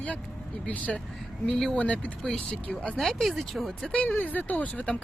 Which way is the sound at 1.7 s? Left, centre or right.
Left.